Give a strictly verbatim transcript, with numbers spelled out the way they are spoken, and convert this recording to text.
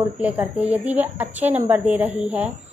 Role play करती है। यदि वह अच्छे नंबर दे रही है।